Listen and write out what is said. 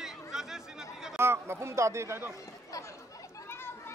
Mapum tade kaido.